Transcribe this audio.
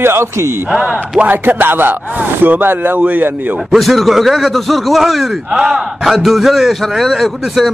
Codkii waxay ka dhacdaa Somaliland weeyaan niyow. Wasiir ku-xigeenka dastuurka wuxuu yidhi xaduudyada iyo sharciyada ay ku dhisayeen.